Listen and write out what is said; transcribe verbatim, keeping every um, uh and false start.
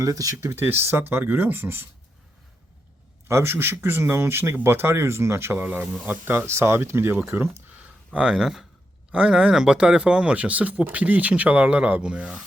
Led ışıklı bir tesisat var, görüyor musunuz? Abi şu ışık yüzünden, onun içindeki batarya yüzünden çalarlar bunu. Hatta sabit mi diye bakıyorum. Aynen. Aynen aynen batarya falan var içinde. Sırf bu pili için çalarlar abi bunu ya.